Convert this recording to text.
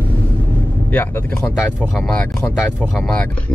Ja, dat ik er gewoon tijd voor ga maken. Gewoon tijd voor ga maken.